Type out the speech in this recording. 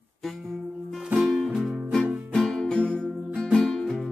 (no speech)